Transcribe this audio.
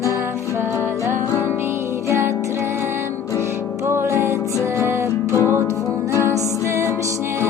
Falami, wiatrem polecę po 12. Śnie.